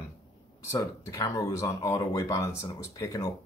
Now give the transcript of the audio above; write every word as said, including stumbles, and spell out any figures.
So the camera was on auto white balance and it was picking up.